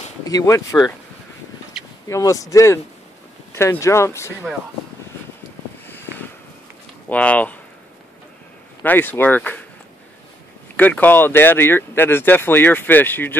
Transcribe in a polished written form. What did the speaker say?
He went for, he almost did 10 jumps. Female. Wow. Nice work. Good call, Dad. That is definitely your fish. You